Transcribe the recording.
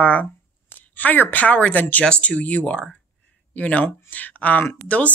higher power than just who you are, you know. Those